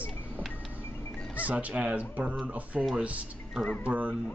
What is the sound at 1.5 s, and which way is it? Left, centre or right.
Speech, right.